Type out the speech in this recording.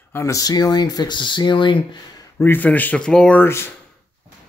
On the ceiling, fix the ceiling, refinish the floors.